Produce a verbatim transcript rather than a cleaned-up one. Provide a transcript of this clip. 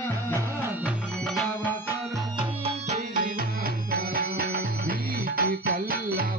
Pallava.